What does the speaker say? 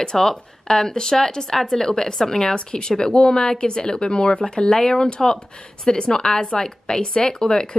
Top. The shirt just adds a little bit of something else, keeps you a bit warmer, gives it a little bit more of like a layer on top so that it's not as like basic, although it could